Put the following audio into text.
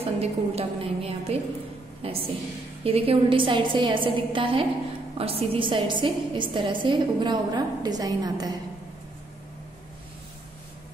फंदे को उल्टा बनाएंगे यहाँ पे ऐसे। ये देखिए उल्टी साइड से ऐसे दिखता है और सीधी साइड से इस तरह से उभरा उभरा डिजाइन आता है।